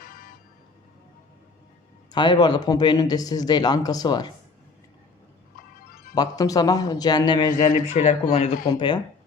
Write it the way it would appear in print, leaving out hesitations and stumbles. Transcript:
Hayır, bu arada Pompei'nin destesi değil, Ankası var. Baktım sabah cehennem ejderli bir şeyler kullanıyordu Pompeo.